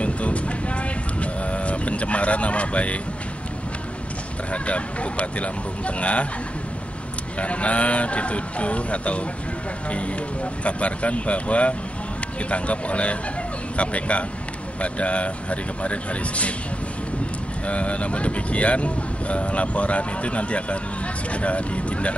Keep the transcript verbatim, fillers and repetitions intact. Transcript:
Untuk eh, pencemaran nama baik terhadap Bupati Lampung Tengah karena dituduh atau dikabarkan bahwa ditangkap oleh K P K pada hari kemarin, hari Senin. E, namun demikian, e, laporan itu nanti akan segera ditindaklanjuti.